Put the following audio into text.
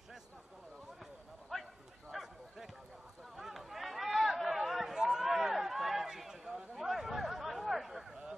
16 dolara.